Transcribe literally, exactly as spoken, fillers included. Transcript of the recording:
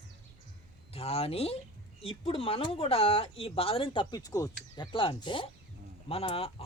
కానీ ఇప్పుడు మనం కూడా ఈ బాధని తప్పించుకోవచ్చు. ఎట్లా అంటే మన.